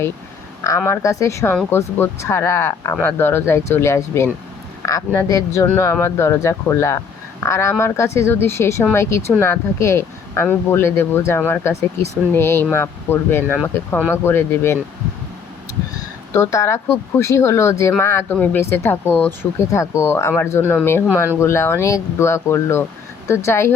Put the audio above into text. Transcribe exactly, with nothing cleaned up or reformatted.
আমার কাছে সংকোচবোধ ছাড়া আমার দরজায় চলে আসবেন, আপনাদের জন্য আমার দরজা খোলা। আর আমার কাছে যদি সে সময় কিছু না থাকে, আমি বলে দেবো যে আমার কাছে কিছু নেই, মাফ করবেন, আমাকে ক্ষমা করে দেবেন। তো তারা খুব খুশি হলো যে মা তুমি বেঁচে থাকো, সুখে থাকো, আমার জন্য মেহমানগুলা অনেক দোয়া করলো। তো যাই।